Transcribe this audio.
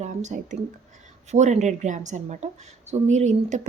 Grams, I think 400 grams అనమాట. So మీరు ఇంత